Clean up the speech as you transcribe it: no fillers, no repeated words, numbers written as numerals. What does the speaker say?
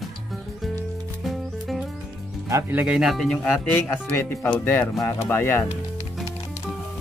At ilagay natin yung ating aswete powder mga kabayan.